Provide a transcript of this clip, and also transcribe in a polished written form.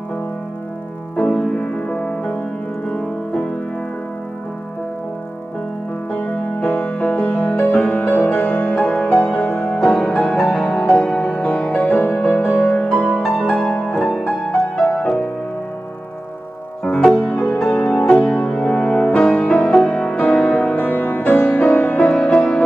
(no speech)